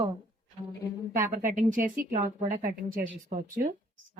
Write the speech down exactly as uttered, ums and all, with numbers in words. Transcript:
Paper cutting చేసి cloth కూడా cutting చేసేసుకోవచ్చు.